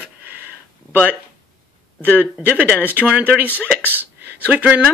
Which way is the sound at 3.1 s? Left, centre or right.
Right.